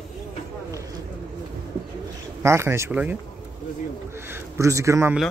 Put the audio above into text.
Narxi nechi pul aka? 120 million.